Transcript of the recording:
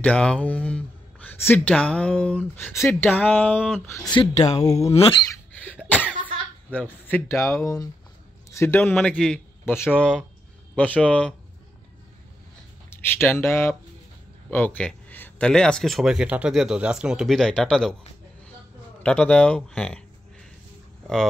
Down, sit down, sit down, sit down, sit down, sit down মানে কি? বসো বসো, stand up. ওকে, তাহলে আজকে সবাইকে টাটা দিয়ে দাও যে আজকের মতো বিদায়। টাটা দাও, টাটা দাও। হ্যাঁ।